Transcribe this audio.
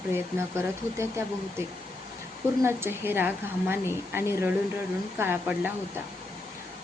प्रयत्न करत होत्या त्या बहुतेक. पूर्ण चेहरा घामाने आणि रडून रडून काळा पडला होता.